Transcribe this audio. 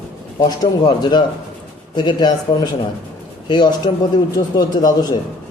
অষ্টম ঘর যেটা থেকে ট্রান্সফরমেশন হয়, সেই অষ্টমপতি উচ্চস্থ হচ্ছে দ্বাদশে।